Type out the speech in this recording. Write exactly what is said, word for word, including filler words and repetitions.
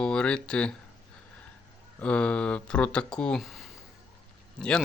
Говорити е, про таку, я не